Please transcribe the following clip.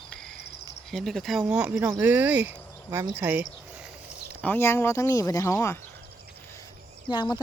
เห็นด้วยกับเท้าเงาะพี่น้องเอ้ย ว่ามันไผ เอาย่างเลาะทางนี้บัดนี้เฮาอะ ย่างมา